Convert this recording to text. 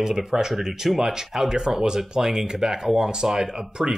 A little bit pressure to do too much. How different was it playing in Quebec alongside a pretty